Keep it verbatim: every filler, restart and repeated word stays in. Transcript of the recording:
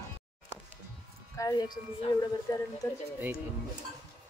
काय रिॲक्शन तुझी एवढ्या वरती आल्यानंतर? एक नंबर.